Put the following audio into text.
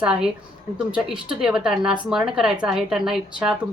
आहे आणि तुमच्या इष्टदेवतांना स्मरण करायचं आहे. त्यांना इच्छा.